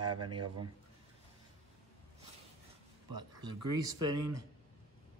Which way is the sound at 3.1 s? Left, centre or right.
Right.